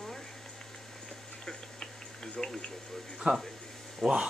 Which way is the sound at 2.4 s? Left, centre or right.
Centre.